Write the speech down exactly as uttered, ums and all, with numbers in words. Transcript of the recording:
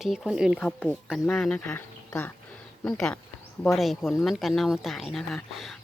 ที่คนอื่นเขาปลูกกันมานะคะก็ มันก็บ่ได้ผลมันก็เน่าตายนะคะ